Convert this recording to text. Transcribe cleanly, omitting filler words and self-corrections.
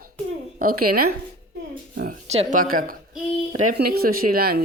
ఓకేనా? చెప్పు అక్కకు. రేపు నీకు సుశీల అని.